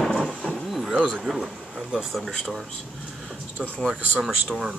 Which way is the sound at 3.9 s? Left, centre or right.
Centre.